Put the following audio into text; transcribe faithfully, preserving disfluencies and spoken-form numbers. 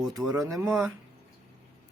Отвора нема.